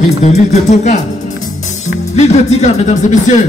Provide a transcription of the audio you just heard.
De l'île de Toka, l'île de Tiga, mesdames et messieurs.